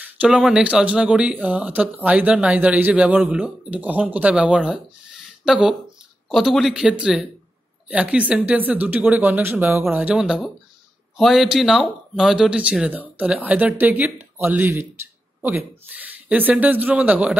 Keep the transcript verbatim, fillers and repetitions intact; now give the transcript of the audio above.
চলো আমরা নেক্সট আলোচনা করি, অর্থাৎ আইদার নাইদার এই যে ব্যবহারগুলো, এটা কখন কোথায় ব্যবহার হয়। দেখো, কতগুলি ক্ষেত্রে একই সেন্টেন্সে দুটি করে কনজাংশন ব্যবহার করা হয়। যেমন দেখো, হয় এটি নাও নয়তো এটি ছেড়ে দাও, তাহলে either take it or leave it. Okay, এই সেন্টেন্স দুটোর মধ্যে দেখো একটা।